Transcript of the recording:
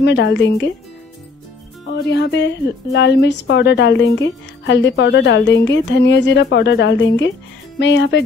में डाल देंगे। और यहाँ पे लाल मिर्च पाउडर डाल देंगे, हल्दी पाउडर डाल देंगे, धनिया जीरा पाउडर डाल देंगे। मैं यहाँ पे।